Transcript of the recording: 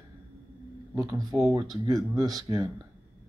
Looking forward to getting this skin.